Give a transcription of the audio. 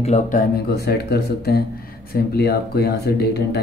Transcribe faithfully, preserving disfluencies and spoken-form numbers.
Clock timing को set कर सकते हैं। सिंपली आपको यहाँ से date and time.